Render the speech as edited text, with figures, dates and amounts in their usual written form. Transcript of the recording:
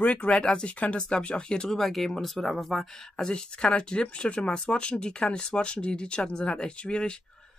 Brick Red, also ich könnte es, glaube ich, auch hier drüber geben und es wird einfach mal, also ich kann euch die Lippenstifte mal swatchen, die kann ich swatchen, die Lidschatten sind halt echt schwierig.